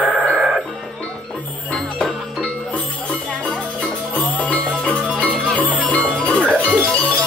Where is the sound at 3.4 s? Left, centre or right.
Left.